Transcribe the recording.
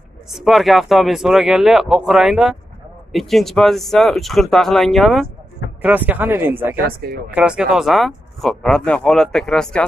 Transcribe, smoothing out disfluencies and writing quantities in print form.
Spark avtomobil so'raganlar, oq rangda, ikkinchi pozitsiya 3 xil taxlangani. Kraska qanday deymiz, aka? Kraska yo'q. Kraska toza, ha? Xo'p, родной holatda kraska.